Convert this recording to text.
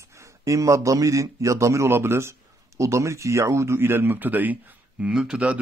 İmma damirin, ya damir olabilir. O damir ki yaudu ilel mübtedai. Mübteda.